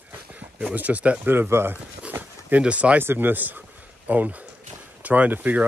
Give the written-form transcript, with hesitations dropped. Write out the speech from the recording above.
It was just that bit of indecisiveness on trying to figure